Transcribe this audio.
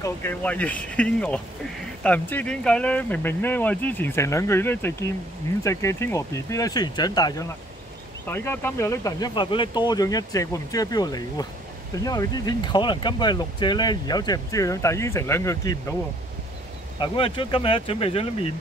個嘅餵天鵝，但係唔知點解咧，明明咧我哋之前成2個月咧就見五隻嘅天鵝 BB 咧，雖然長大咗啦，但係而家今日咧突然間發覺咧多咗一隻喎，唔知喺邊度嚟喎。就因為啲天鵝可能根本係六隻咧，而有隻唔知佢樣，但係已經成2個月見唔到喎。嗱，咁啊，今日咧準備咗啲麵。